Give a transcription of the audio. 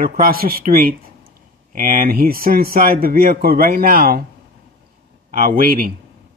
Across the street, and he's inside the vehicle right now, waiting.